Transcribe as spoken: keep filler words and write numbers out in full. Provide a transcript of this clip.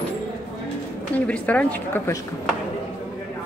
Ну, не в ресторанчике, кафешка.